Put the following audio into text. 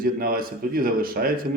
З'єдналася, тоді залишається.